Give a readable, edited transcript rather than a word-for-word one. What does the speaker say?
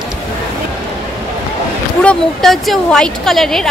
পুরো মুখটা হচ্ছে হোয়াইট কালারের।